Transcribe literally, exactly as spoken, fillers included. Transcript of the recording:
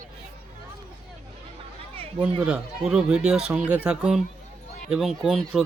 বন্ধুরা, পুরো ভিডিওর সঙ্গে থাকুন এবং কোন।